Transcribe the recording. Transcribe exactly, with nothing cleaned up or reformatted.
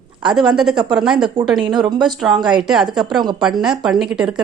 அது வந்ததுக்கு அப்புறம் தான் இந்த கூட்டணி இன்னும் ரொம்ப ஸ்ட்ராங் ஆயிட்டு அதுக்கப்புறம் அவங்க பண்ண பண்ணிக்கிட்டு இருக்கிற.